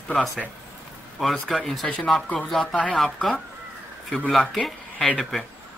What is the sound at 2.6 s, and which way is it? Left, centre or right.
Speech, centre.